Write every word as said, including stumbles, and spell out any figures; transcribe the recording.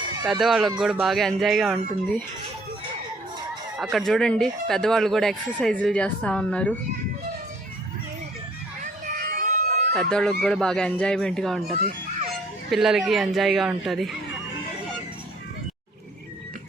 పెద్దవాళ్ళకు కూడా బాగా ఎంజాయ్గా ఉంటుంది. అక్కడ చూడండి, పెద్దవాళ్ళు కూడా ఎక్సర్సైజులు చేస్తూ ఉన్నారు. పెద్దవాళ్ళకి కూడా బాగా ఎంజాయ్మెంట్గా ఉంటుంది, పిల్లలకి ఎంజాయ్గా ఉంటుంది.